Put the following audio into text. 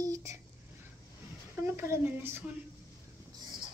I'm gonna put them in this one.